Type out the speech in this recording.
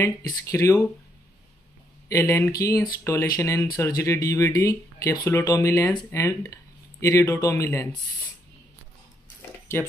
Screw, Allen key, installation and surgery DVD, capsulotomy lens and iridotomy lens.